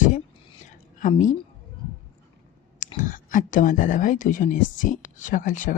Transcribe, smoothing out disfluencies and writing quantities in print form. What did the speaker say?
আমি আর তোমার দাদাভাই দুজন এসেছি সকাল সকাল।